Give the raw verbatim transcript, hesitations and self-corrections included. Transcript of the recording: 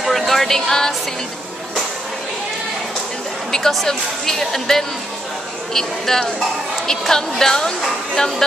Were guarding us, and, and because of fear, and then it the it calmed down, calmed down.